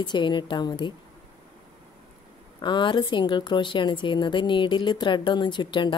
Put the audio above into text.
Chain ഇട്ടാൽ മതി. 6 single ക്രോഷ്യയാണ് ചെയ്യുന്നത്. നീഡിൽ ത്രെഡൊന്നും ചുറ്റണ്ട.